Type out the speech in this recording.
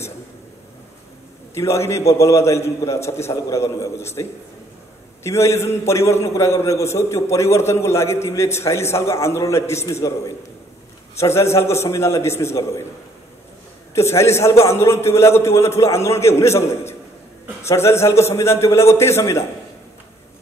तिमीले अघि नै बलबहादुर दाइले जुन कुरा 36 सालको कुरा गर्नुभएको जस्तै तिमी अहिले जुन परिवर्तनको कुरा गरिरहेको छौ, त्यो परिवर्तनको लागि तिमीले 46 सालको आन्दोलनलाई डिसमिस गरेर होइन, 47 सालको संविधानलाई डिसमिस गरेर होइन। त्यो 46 सालको आन्दोलन त्यो बेलाको त्योभन्दा ठुलो आन्दोलन केही हुनै सक्दैन थियो। 47 सालको संविधान त्यो बेलाको त्यही संविधान।